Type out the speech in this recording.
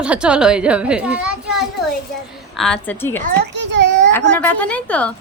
চলাচল হয়ে যাবে। চলাচল হয়ে যাবে। আচ্ছা ঠিক আছে, এখন আর ব্যথা নেই তো?